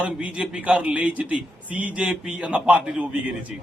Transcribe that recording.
BJPക്കാരും ലയിച്ചിട്ട് CJP എന്ന party രൂപീകരിച്ച്.